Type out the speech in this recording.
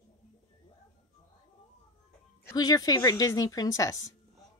Who's your favorite Disney princess?